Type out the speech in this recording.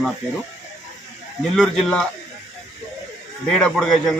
నా పేరు. నెల్లూరు జిల్లా బేడ బుడగ.